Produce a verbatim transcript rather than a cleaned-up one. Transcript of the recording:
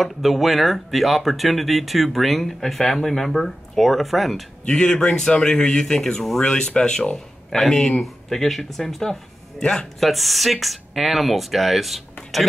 The winner the opportunity to bring a family member or a friend. You get to bring somebody who you think is really special. And I mean, they get to shoot the same stuff. Yeah. So that's six animals, guys. Two.